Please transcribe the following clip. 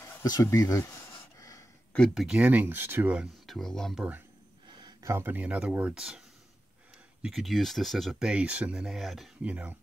This would be the good beginnings to a lumber company. In other words, you could use this as a base and then add, you know,